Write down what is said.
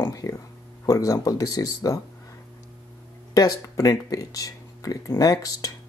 From here, for example, this is the test print page. Click next.